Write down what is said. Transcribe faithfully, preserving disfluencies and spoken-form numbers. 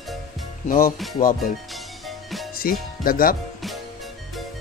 No wobble. See the gap?